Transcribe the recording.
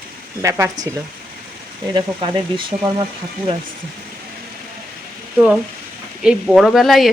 ব্যাপার ছিল। এই দেখো কাঁধে বিশ্বকর্মা ঠাকুর আসছে। তো এই বড়বেলায়।